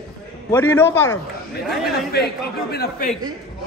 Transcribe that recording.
What do you know about him? It could have been a fake. It could have been a fake.